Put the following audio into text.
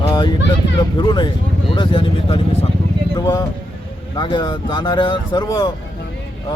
इकडं तिकडं फिरू नये, एवढंच या निमित्ताने मी सांगतो. सर्व जाणाऱ्या सर्व.